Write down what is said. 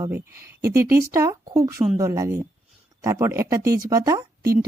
হবে, এতে টেস্টটা খুব সুন্দর লাগে। তারপর একটা তেজপাতা, 3টে।